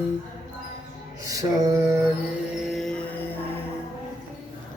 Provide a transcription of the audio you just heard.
Sai.